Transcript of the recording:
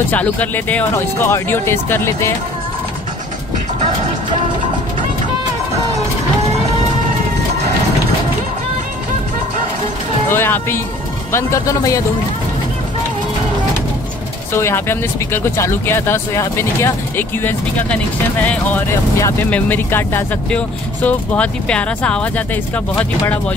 चालू कर लेते हैं और इसका ऑडियो टेस्ट कर लेते हैं। तो यहाँ पे बंद कर दो ना भैया 2 मिनट। सो यहाँ पे हमने स्पीकर को चालू किया था। सो यहाँ पे नहीं क्या एक USB का कनेक्शन है और यहाँ पे मेमोरी कार्ड डाल सकते हो। सो बहुत ही प्यारा सा आवाज़ आता है इसका, बहुत ही बड़ा वॉल्यूम।